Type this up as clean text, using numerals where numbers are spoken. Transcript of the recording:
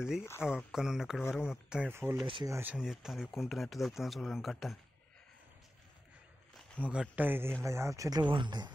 ఇది అక్కడ నుండి అక్కడ వరకు మొత్తం ఫోల్డ్ వేసి వ్యవసాయం చేస్తారు. కుంటున్నట్టు దొరుకుతుంది చూడండి గట్టని. గట్ట ఇది ఇలా యాప చెట్లు కూడా ఉంటాయి.